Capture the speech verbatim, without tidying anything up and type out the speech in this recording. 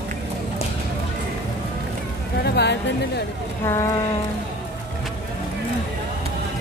Sana. Ha.